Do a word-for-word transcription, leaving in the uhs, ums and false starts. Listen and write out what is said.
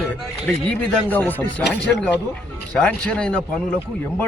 అంటే ఈ విధంగా ఒకటి శాంక్షన్ కాదు, శాంక్షన్ అయిన పనులకు ఎంబడి.